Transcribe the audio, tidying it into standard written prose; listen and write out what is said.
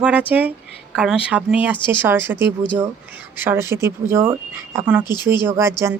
আছে, কারণ সামনেই আসছে সরস্বতী পুজো। সরস্বতী পুজোর এখনও কিছুই জোগাড়।